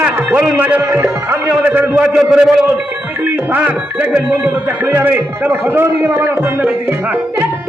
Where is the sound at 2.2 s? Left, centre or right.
Centre.